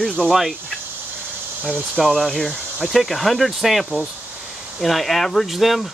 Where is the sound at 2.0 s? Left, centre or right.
Centre.